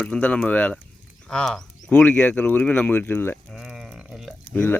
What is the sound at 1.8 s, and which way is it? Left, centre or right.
Speech, left.